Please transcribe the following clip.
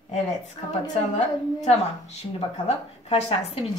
Evet, kapatalım. Tamam, şimdi bakalım kaç tanesini bilecek.